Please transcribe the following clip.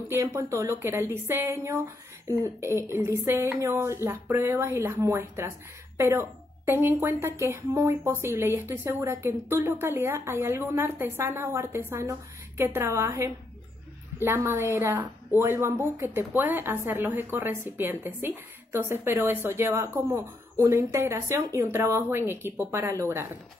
Tiempo en todo lo que era el diseño, las pruebas y las muestras. Pero ten en cuenta que es muy posible y estoy segura que en tu localidad hay alguna artesana o artesano que trabaje la madera o el bambú que te puede hacer los ecorrecipientes, ¿sí? Entonces, pero eso lleva como una integración y un trabajo en equipo para lograrlo.